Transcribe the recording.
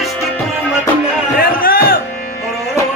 عشق توں متنا۔